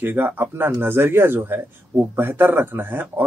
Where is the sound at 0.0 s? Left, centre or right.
Right.